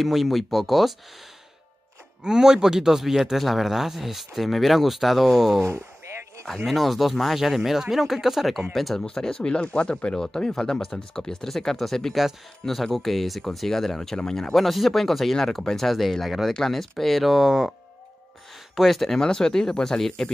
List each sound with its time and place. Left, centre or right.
0.0 s speech: centre
2.2 s speech: centre
5.6 s speech: right
6.4 s speech: centre
18.8 s speech: centre